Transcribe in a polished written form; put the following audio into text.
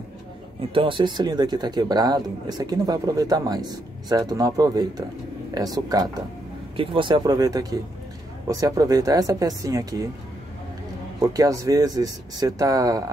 Então, se esse cilindro aqui está quebrado, esse aqui não vai aproveitar mais, certo? Não aproveita, é sucata. O que que você aproveita aqui? Você aproveita essa pecinha aqui, porque às vezes você está